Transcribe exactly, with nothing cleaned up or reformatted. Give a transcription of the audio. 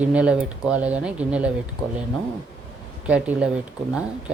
గిన్నెలో పెట్టుకోవాలి కానీ గిన్నెలో పెట్టుకోలేను, కెటిల్లో పెట్టుకున్నా.